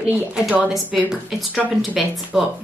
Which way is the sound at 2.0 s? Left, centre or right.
Centre.